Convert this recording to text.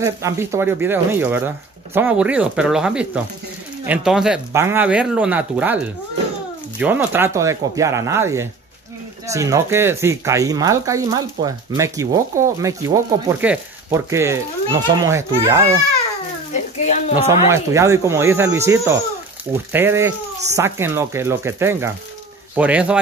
Han visto varios videos míos, ¿verdad? Son aburridos, pero los han visto. Entonces van a ver lo natural. Yo no trato de copiar a nadie, sino que si caí mal, caí mal, pues. Me equivoco, me equivoco. ¿Por qué? Porque no somos estudiados. Es que ya no No somos estudiados y como dice Luisito, ustedes saquen lo que tengan. Por eso